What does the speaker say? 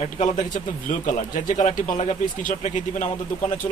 একটি কালার দেখাচ্ছি আপনার ব্লু কালার। যার যে কালারটি ভালো লাগে আপনি স্ক্রিনশট রেখে দিবেন, আমাদের দোকানে চলে।